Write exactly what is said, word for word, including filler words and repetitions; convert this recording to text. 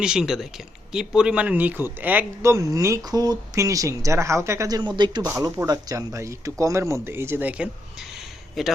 ফিনিশিংটা দেখেন কি পরিমাণে নিখুঁত, একদম নিখুঁত ফিনিশিং। যারা হালকা কাজের মধ্যে একটু ভালো প্রোডাক্ট চান ভাই, একটু কমের মধ্যে, এই যে দেখেন এটা।